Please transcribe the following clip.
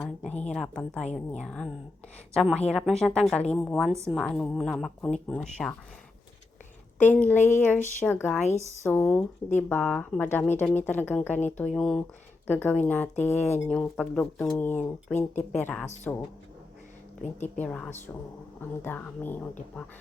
Nahihirapan tayo niyan. So, mahirap na siya tanggalin once maano mo na, makunik mo na siya. 10 layers siya, guys. So, 'di ba? Madami-dami talagang ganito yung gagawin natin, yung pagdugtungin, 20 peraso. 20 peraso. Ang dami, o, 'di ba?